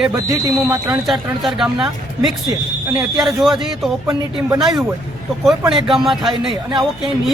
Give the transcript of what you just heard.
એ બધી ટીમોમાં ત્રણ ચાર ત્રણ ચાર ગામના મિક્સ છે. અને અત્યારે જોવા જઈએ તો ઓપનની ટીમ બનાવી હોય તો કોઈ પણ એક ગામમાં થાય નહીં અને આવો ક્યાંય નિયમ.